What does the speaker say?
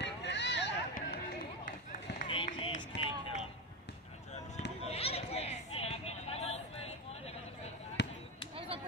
KG's K count. After every single.